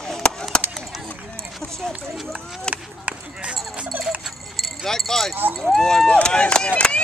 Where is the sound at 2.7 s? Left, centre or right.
Right.